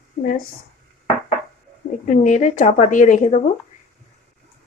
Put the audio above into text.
ব্যাস, একটু নেড়ে চাপা দিয়ে রেখে দেবো।